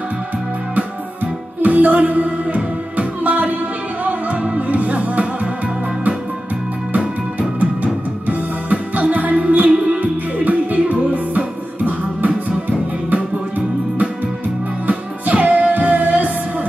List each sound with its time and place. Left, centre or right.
0.7 s music: right
7.3 s music: right
14.9 s music: right